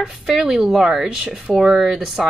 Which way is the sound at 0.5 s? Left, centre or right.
Centre.